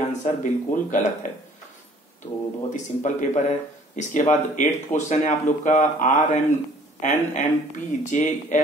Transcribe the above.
Answer बिल्कुल गलत है। तो बहुत ही सिंपल पेपर है। इसके बाद 8th question है आप लोग का, RMNMPJFAH।